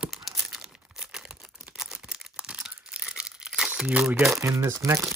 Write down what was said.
See what we get in this next